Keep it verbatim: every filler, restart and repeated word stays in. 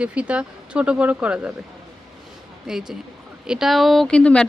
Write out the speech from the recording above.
ফিতা ছোট বড় করা যাবে। এই যে এটাও কিন্তু।